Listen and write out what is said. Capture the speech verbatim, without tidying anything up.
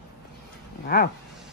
Wow.